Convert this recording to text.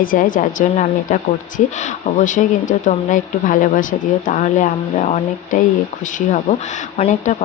যায়, যার জন্য আমি এটা করছি। অবশ্যই কিন্তু তোমরা একটু ভালোবাসা দিও, তাহলে আমরা অনেকটাই খুশি হব, অনেকটা।